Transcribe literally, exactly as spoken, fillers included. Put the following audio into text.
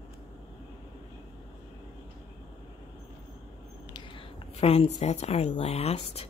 Friends, that's our last